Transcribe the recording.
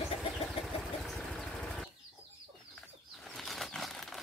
(no speech)